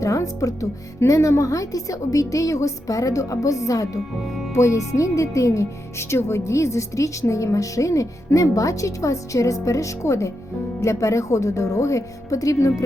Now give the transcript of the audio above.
Транспорту, не намагайтеся обійти його спереду або ззаду. Поясніть дитині, що водій зустрічної машини не бачить вас через перешкоди. Для переходу дороги потрібно.